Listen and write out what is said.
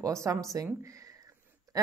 Or something.